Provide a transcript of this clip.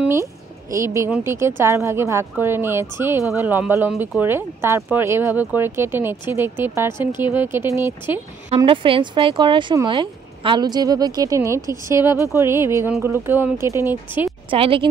আমি এই বেগুনটিকে চার ভাগে ভাগ করে নিয়েছি, এভাবে লম্বা লম্বি করে, তারপর এভাবে করে কেটে নিচ্ছি। দেখতেই পারছেন কীভাবে কেটে নিচ্ছি। আমরা ফ্রেঞ্চ ফ্রাই করার সময় আলু যেভাবে কেটে নিই ঠিক সেভাবে করে এই বেগুনগুলোকেও আমি কেটে নিচ্ছি। চাইলে কিন্তু।